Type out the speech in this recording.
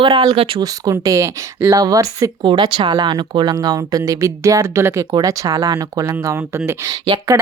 ఓవరాల్గా చూసుకుంటే లవర్స్కి కూడా చాలా అనుకూలంగా ఉంటుంది, విద్యార్థులకి కూడా చాలా అనుకూలంగా ఉంటుంది. ఎక్కడ.